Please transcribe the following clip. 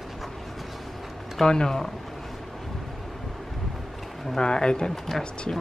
Kono. I don't think.